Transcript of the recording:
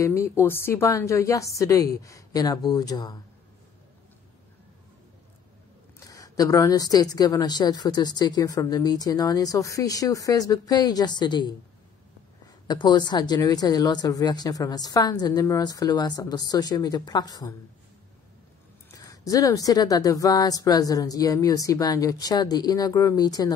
Yemi Osinbajo yesterday in Abuja. The Borno State governor shared photos taken from the meeting on his official Facebook page yesterday. The post had generated a lot of reaction from his fans and numerous followers on the social media platform. Zulum stated that the Vice President Yemi Osinbajo chaired the inaugural meeting.